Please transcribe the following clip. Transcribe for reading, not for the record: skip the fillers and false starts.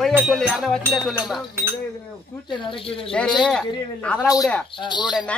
சொல்லு, யாருன்னா வச்சுட்டா சொல்லுமா. சரி, அதெல்லாம் விடு. உன்னோட.